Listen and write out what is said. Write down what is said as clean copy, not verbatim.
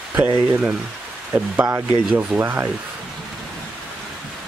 Pain and a baggage of life.